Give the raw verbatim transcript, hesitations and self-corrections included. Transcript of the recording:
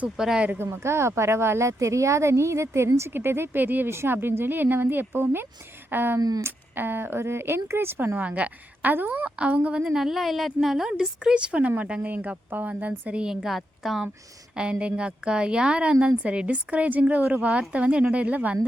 சூப்பராக இருக்குமாக்கா, பரவாயில்ல, தெரியாத நீ இதை தெரிஞ்சுக்கிட்டதே பெரிய விஷயம் அப்படின்னு சொல்லி என்னை வந்து எப்போவுமே ஒரு என்கரேஜ் பண்ணுவாங்க. அதுவும் அவங்க வந்து நல்லா இல்லாட்டினாலும் டிஸ்கரேஜ் பண்ண மாட்டாங்க. எங்கள் அப்பாவாக இருந்தாலும் சரி, எங்கள் அத்தான் அண்ட் எங்கள் அக்கா யாராக இருந்தாலும் சரி, டிஸ்கரேஜுங்கிற ஒரு வார்த்தை வந்து என்னோடய இதில் வந்து.